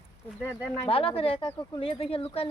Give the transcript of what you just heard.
দে দে নাই। ভালো করে একা কুলিয়ে দেখে লুকান।